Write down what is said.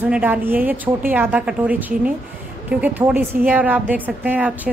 ने डाली है ये छोटी आधा कटोरी चीनी, क्योंकि थोड़ी सी है। और आप देख सकते हैं अच्छे।